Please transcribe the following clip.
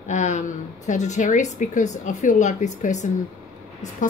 Sagittarius, because I feel like this person is possibly.